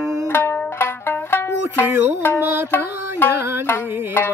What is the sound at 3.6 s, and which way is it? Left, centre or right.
Music, left.